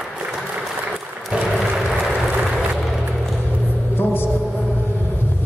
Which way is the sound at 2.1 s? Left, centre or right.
Centre.